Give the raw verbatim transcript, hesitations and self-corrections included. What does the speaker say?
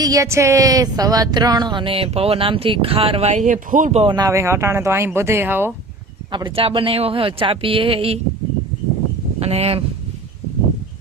ગયા છે સવા ત્રણ અને પવન આમથી ખાર વાય હે, ફૂલ પવન આવે હે અટાણે તો અહીં બધે. હાવો આપણે ચા બનાવ્યો હોય, ચા પીએ હે ઈ અને.